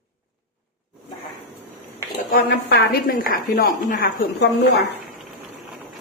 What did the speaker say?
นะคะ แล้วก็น้ำปลานิดนึงค่ะพี่น้องนะคะเพิ่มความนัว